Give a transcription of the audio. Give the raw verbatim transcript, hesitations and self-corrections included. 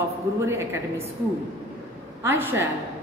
Of Guruvarya Academy School. I shall.